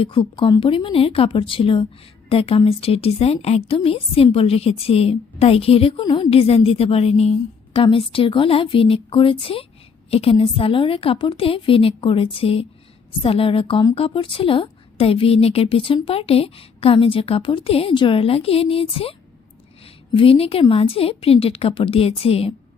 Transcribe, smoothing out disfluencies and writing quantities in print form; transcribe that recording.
খুব কম পরিমাণের কাপড় ছিল, তাই কামিজটির ডিজাইন একদমই সিম্পল রেখেছি, তাই ঘেরে কোনো ডিজাইন দিতে পারিনি। কামিজটির গলা ভিনেক করেছে। এখানে সালোয়ারের কাপড় দিয়ে ভিনেক করেছে। সালোয়ারে কম কাপড় ছিল, তাই ভিনেকের পিছন পার্টে কামিজের কাপড় দিয়ে জোড়া লাগিয়ে নিয়েছে। ভিনেকের মাঝে প্রিন্টেড কাপড় দিয়েছে।